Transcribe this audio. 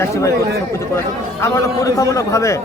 Justify করছে, সব কিছু করেছে। আবার পরীক্ষামূলকভাবে।